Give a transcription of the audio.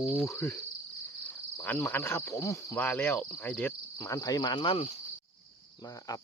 ยหมานหมานครับผมว่าแล้วไม้เด็ดหมานไผหมานมัน มาอัป